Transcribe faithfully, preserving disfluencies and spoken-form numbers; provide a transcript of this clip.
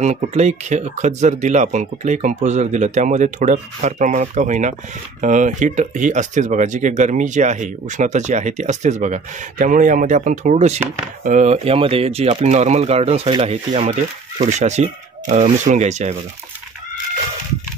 कुठलंही खे खत जर दिलं आपण, कुठलंही कंपोस्ट जर दिलं, त्यामध्ये थोड्याफार प्रमाणात का होईना हीट ही असतेच बघा, जी काही गरमी जी आहे, उष्णता जी आहे ती असतेच बघा. त्यामुळे यामध्ये आपण थोडीशी यामध्ये जी आपली normal garden soil आहे ती यामध्ये थोडीशी अशी मिसळून घ्यायची आहे बघा.